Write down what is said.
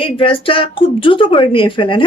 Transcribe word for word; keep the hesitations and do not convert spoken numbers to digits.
এই ড্রেসটা খুব দ্রুত করে নিয়ে ফেলেন।